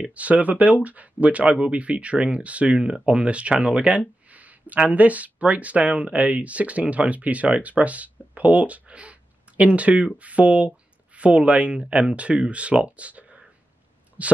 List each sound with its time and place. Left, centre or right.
0.1 s speech: right
2.8 s speech: centre